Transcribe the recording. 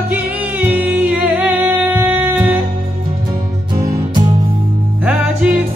여기에 아직.